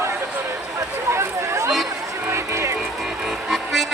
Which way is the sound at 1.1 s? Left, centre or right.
Right.